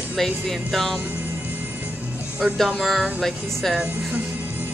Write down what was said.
Lazy and dumb. Or dumber, like he said.